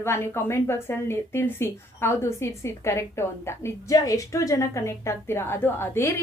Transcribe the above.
ನೀವು ಕಮೆಂಟ್ ಬಾಕ್ಸಲ್ಲಿ ತಿಳಿಸಿ, ಹೌದು ಸೀಡ್ಸ್ ಇದು ಕರೆಕ್ಟು ಅಂತ. ನಿಜ ಎಷ್ಟೋ ಜನ ಕನೆಕ್ಟ್ ಆಗ್ತೀರಾ. ಅದು ಅದೇ.